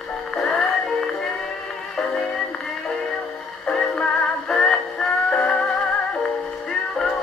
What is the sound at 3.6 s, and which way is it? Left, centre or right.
Music, centre.